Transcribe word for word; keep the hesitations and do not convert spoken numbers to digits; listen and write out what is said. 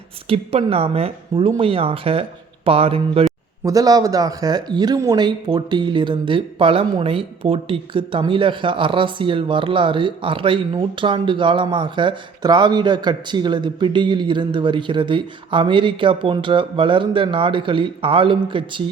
Skip பண்ணாமல் முழுமையாக பாருங்கள். முதலாவதாக, இருமுனை போட்டியிலிருந்து பலமுனை போட்டிக்கு தமிழக அரசியல் வரலாறு அரை நூற்றாண்டு காலமாக திராவிட கட்சிகளது பிடியில் இருந்து வருகிறது. அமெரிக்கா போன்ற வளர்ந்த நாடுகளில் ஆளும் கட்சி.